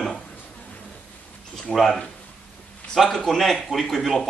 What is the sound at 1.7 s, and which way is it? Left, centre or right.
Speech, centre.